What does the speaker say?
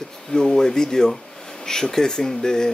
To do a video showcasing the